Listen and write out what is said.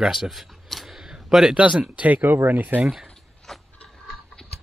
Aggressive. But it doesn't take over anything.